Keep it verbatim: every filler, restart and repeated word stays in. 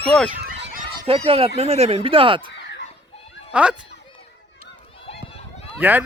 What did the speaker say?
Koş. Tekrar at Mehmet Emin. Bir daha at. At. Gel.